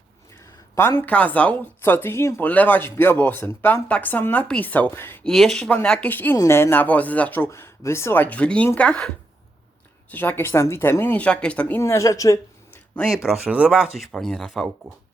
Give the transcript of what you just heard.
Pan kazał co tydzień polewać biobosem. Pan tak sam napisał. I jeszcze pan jakieś inne nawozy zaczął wysyłać w linkach. Czy jakieś tam witaminy, czy jakieś tam inne rzeczy. No i proszę zobaczyć, panie Rafałku.